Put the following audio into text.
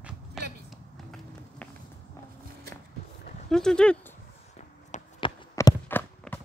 Fais la bise.